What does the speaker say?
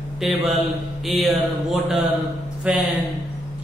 Table, air, water, fan.